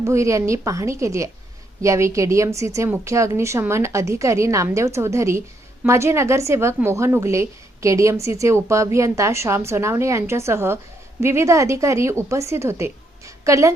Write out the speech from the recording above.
भोईर यांनी पाहणी केली आहे. यावेळी केडीएमसीचे मुख्य अग्निशमन अधिकारी नामदेव चौधरी, माजी नगरसेवक मोहन उगले, केडीएमसीचे उपअभियंता श्याम सोनावणे यांच्यासह विविध अधिकारी उपस्थित होते. कल्याण.